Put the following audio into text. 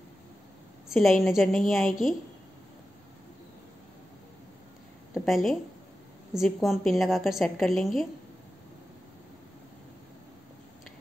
सिलाई नज़र नहीं आएगी। तो पहले ज़िप को हम पिन लगाकर सेट कर लेंगे।